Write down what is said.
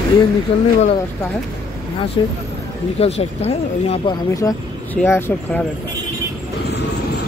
ये निकलने वाला रास्ता है, यहाँ से निकल सकता है और यहाँ पर हमेशा CISF खड़ा रहता है।